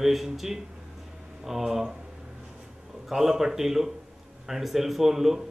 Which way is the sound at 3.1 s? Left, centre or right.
Centre.